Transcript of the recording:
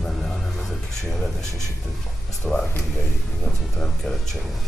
Benne, hanem ez a kis ilyen ledes, és itt ezt tovább bírja így, még azóta nem kellett cserélni.